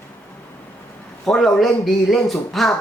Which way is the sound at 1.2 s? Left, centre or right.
Centre.